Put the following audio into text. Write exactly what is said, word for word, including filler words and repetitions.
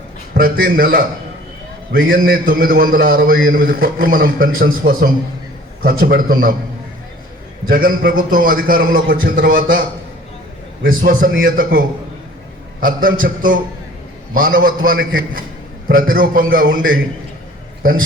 ప్రతి నెల వెయ్యిన్ని తొమ్మిది వందల అరవై ఎనిమిది కోట్లు మనం పెన్షన్స్ కోసం ఖర్చు పెడుతున్నాం. జగన్ ప్రభుత్వం అధికారంలోకి వచ్చిన తర్వాత విశ్వసనీయతకు అర్థం చెప్తూ, మానవత్వానికి ప్రతిరూపంగా ఉండి పెన్షన్.